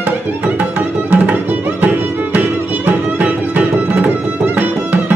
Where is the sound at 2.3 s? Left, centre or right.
Right.